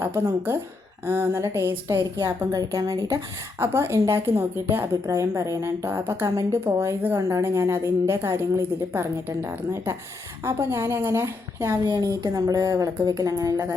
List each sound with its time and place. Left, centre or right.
0.0 s a woman's voice: right
2.5 s speech: right
3.6 s a woman's voice: right
5.0 s a woman's voice: right
11.9 s speech: right